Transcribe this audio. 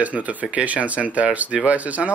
Notification centers, devices, and